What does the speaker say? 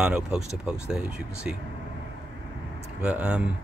Post to post there, as you can see. But